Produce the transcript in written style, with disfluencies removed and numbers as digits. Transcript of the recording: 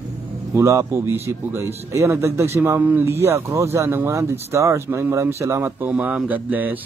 Wala po, busy po guys. Ayan, nagdagdag si Ma'am Lia Croza ng 100 stars. Maraming maraming salamat po, ma'am. God bless.